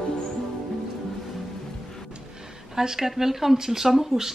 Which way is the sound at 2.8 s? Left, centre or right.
Centre.